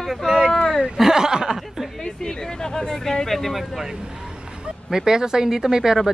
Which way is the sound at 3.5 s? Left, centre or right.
Centre.